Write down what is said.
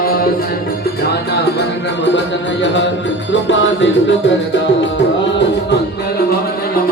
જાના મન ક્રમ વચન યહ કૃપા સિંધુ કરદાસ. મંગલ ભવન.